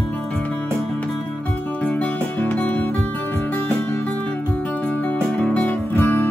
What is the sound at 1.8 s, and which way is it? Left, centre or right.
Music, left.